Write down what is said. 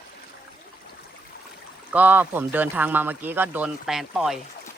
ก็ผมเดินทางมาเมื่อกี้ก็โดนแตนต่อย